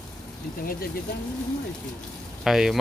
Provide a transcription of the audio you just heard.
انت رجع قدام ما يشيل. أيوه.